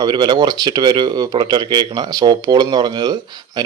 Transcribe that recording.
അവർ വില കുറച്ചിട്ട് ഒരു പ്രൊഡക്റ്റ് ഇറക്കിയേക്കണ സോപ്പുകളെന്ന് പറഞ്ഞത്. അതിന്.